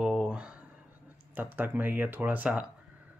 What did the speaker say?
तब तक मैं ये थोड़ा सा।